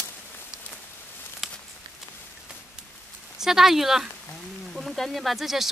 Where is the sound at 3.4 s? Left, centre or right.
Centre.